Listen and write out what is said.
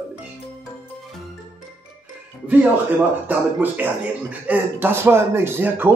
Wie auch immer, damit muss er leben. Das war eine sehr kurze.